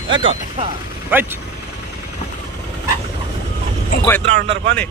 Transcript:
Right, ఇంకో ఇద్దరు ఉన్నారు పని.